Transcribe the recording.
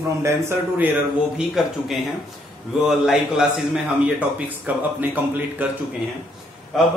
From denser to rarer वो भी कर चुके हैं। वो लाइव क्लासेस में हम ये टॉपिक्स अपने कंप्लीट कर चुके हैं। अब।